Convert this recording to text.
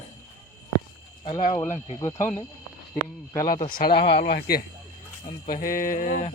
અલા, ઓલા ભેગો થાવ ને તેમ પેલા તો સડાવા હાલવા કે અને પછી.